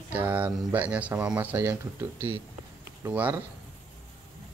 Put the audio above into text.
Dan mbaknya sama masnya yang duduk di luar.